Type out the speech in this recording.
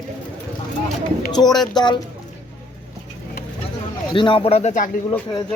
চোরের দল বিনা অপরাধে চাকরিগুলো খেয়েছে।